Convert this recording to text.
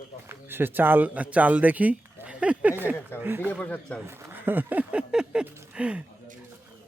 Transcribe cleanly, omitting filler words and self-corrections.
সে চাল চাল দেখি। এই দেখেন চাউল, বিনা পয়সার চাউল।